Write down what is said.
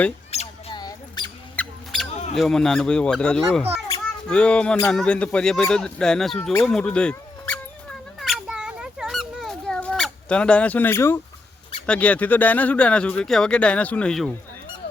જો અમાર નાનું ભાઈ તો વાદરા જુઓ. જો અમાર નાનું બેન તો પરિયાભાઈ તો ડાયનાસોર જુઓ મોટું દહીં. તને ડાયનાસોર નહીં જોવું? તાર ઘેરથી તો ડાયનાસોર ડાયનાસોર કે હવે કે ડાયનાસોર નહીં જોવું.